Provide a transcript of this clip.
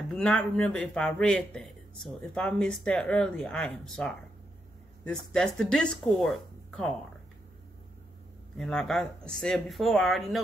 I do not remember if I read that. So if I missed that earlier, I am sorry. That's the Discord card. And like I said before, I already know.